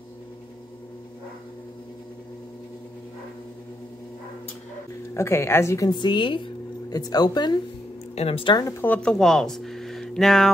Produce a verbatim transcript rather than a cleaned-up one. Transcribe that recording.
Okay, as you can see, it's open and I'm starting to pull up the walls. Now,